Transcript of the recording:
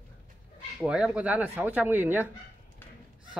Của em có giá là 600.000 nhé.